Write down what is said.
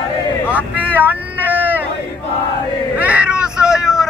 අපි යන්නේ විරු සොයුරා.